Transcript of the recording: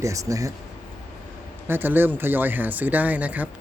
Adidas นะฮะ น่าจะเริ่มทยอยหาซื้อได้นะครับ